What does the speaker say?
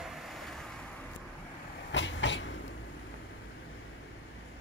(no speech)